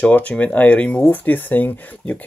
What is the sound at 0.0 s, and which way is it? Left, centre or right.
Speech, left.